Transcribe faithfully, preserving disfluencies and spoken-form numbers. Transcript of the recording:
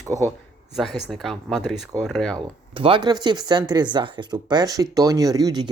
Захисника мадридського Реалу. Два гравці в центрі захисту. Перший Тоні Рюдігер.